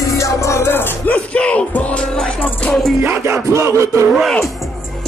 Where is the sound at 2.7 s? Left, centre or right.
Centre.